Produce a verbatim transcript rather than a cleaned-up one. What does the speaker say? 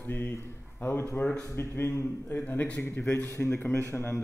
The how it works between an executive agency in the Commission and